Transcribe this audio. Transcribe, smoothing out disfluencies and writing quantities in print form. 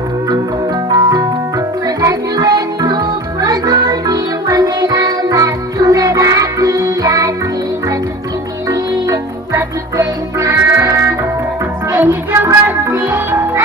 Wazazi wetu wazuri wamelala, tumebaki yatima, tukimbilie wapi tena? Enyi viongozi.